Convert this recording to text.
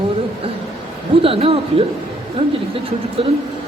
Bu da ne yapıyor? Öncelikle çocukların